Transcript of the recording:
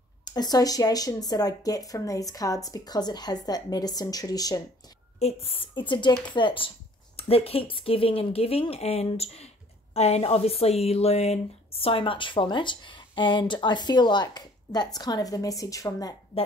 Associations that I get from these cards because it has that medicine tradition. It's a deck that keeps giving and giving, and obviously you learn so much from it. And I feel like that's kind of the message from that.